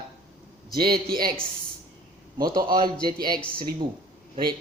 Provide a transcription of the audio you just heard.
JTX Motor Oil JTX 1000 Red.